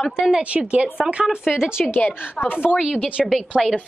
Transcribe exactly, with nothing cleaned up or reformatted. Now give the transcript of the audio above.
Something that you get, some kind of food that you get before you get your big plate of